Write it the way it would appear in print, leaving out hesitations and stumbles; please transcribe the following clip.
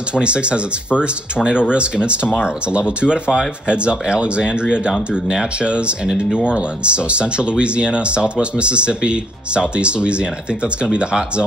26 has its first tornado risk, and it's tomorrow. It's a level 2 out of 5. Heads up Alexandria, down through Natchez and into New Orleans. So central Louisiana, southwest Mississippi, southeast Louisiana. I think that's going to be the hot zone.